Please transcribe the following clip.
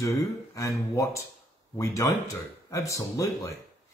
Do and what we don't do. Absolutely.